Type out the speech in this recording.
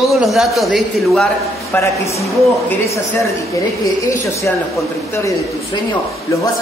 Todos los datos de este lugar para que si vos querés hacer y querés que ellos sean los constructores de tu sueño, los vas